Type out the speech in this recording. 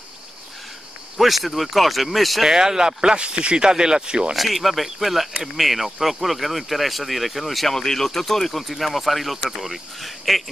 Queste due cose messe E alla plasticità dell'azione. Sì, vabbè, quella è meno, però quello che a noi interessa dire è che noi siamo dei lottatori, continuiamo a fare i lottatori. E